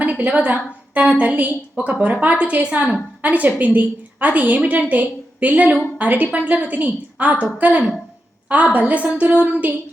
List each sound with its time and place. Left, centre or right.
0.0 s a woman's voice: right